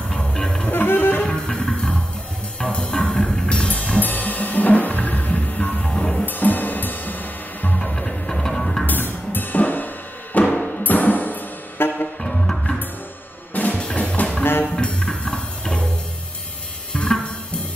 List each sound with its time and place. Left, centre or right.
0.1 s music: centre
0.7 s music: left
1.2 s music: centre
6.2 s music: left
7.8 s music: left
8.8 s music: left
10.4 s music: centre
10.8 s music: left
12.2 s music: centre
13.5 s music: left
13.7 s music: left
14.4 s music: left
14.8 s music: centre
16.9 s music: centre